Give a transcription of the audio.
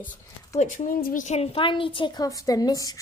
Which means we can finally tick off the mystery.